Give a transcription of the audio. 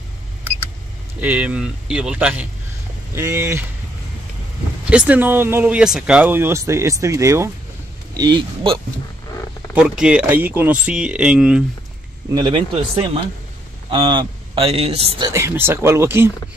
Y el voltaje. Este no lo había sacado yo este video. Y bueno, porque allí conocí en el evento de SEMA a este, déjeme saco algo aquí.